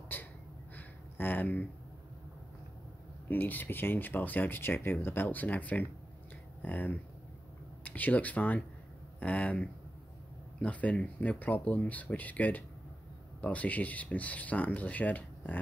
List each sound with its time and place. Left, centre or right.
0.1 s gasp: left
0.7 s a sound: left
3.3 s speech: left